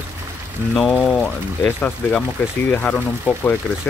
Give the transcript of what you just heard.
No, estas digamos que sí dejaron un poco de crecer.